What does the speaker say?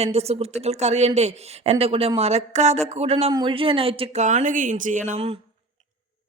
എന്റെ സുഹൃത്തുക്കൾക്ക് അറിയണ്ടേ? എന്റെ കൂടെ മറക്കാതെ കൂടണം, മുഴുവനായിട്ട് കാണുകയും ചെയ്യണം.